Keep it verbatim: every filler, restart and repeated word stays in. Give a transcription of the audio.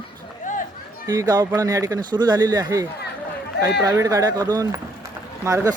ही गावपळण या ठिकाणी सुरू झालेली आहे. काही प्रायव्हेट गाड्या करून मार्ग.